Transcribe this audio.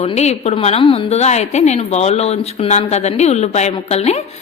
ఇప్పుడు మనం ముందుగా అయితే నేను బౌల్లో ఉంచుకున్నాను కదండి ఉల్లిపాయ ముక్కల్ని.